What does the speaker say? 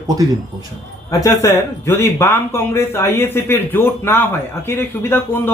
প্রতিদিন পৌঁছানো। আচ্ছা স্যার, যদি বাম কংগ্রেস আইএসএফ এর জোট না হয়, আখিরে সুবিধা কোন?